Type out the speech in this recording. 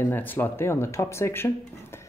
In that slot there on the top section.